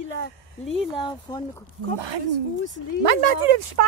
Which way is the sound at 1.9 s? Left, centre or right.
Right.